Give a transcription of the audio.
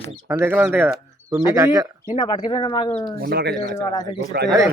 100 ఎకరాలు అంతే కదా. ఇప్పుడు మీకు నిన్న పట్టుకుపోయినా మాకు. అదే.